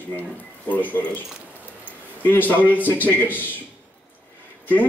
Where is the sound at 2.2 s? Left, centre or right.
Left.